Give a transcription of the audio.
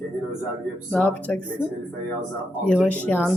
Kendine özel bir yapısı Ne var. yapacaksın? Metin Ali Feyyaz'a Yavaş yan.